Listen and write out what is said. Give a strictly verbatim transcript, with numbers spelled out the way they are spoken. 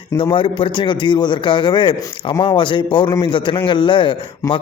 இந்த மாதிரி பிரச்சனைகள் தீர்வதற்காகவே அமாவாசை, பௌர்ணமி இந்த தினங்களில்.